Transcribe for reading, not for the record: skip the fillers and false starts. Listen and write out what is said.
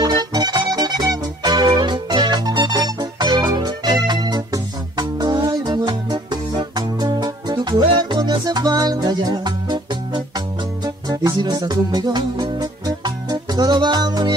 Ay, mujer, tu cuerpo me hace falta ya. Y si no estás conmigo, todo va a morir.